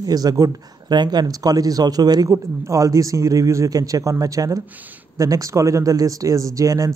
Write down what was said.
Is a good rank and its college is also very good. All these reviews you can check on my channel. The next college on the list is JNNC